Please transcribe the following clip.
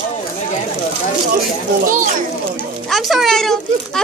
4. I'm sorry, I don't.